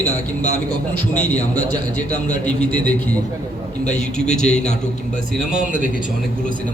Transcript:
না, কিংবা আমি কখনো শুনিনি। আমরা যেটা আমরা টিভিতে দেখি কিংবা ইউটিউবে যেই নাটক কিংবা সিনেমা আমরা দেখেছি, অনেকগুলো সিনেমা।